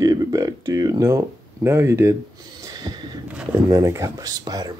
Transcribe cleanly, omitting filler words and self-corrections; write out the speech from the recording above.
Gave it back to you. No, now you did. And then I got my Spider-Man.